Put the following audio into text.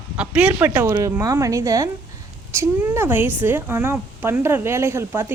அப்பேற்பட்ட ஒரு மாமனிதன், சின்ன வயசு, ஆனால் பண்ணுற வேலைகள்.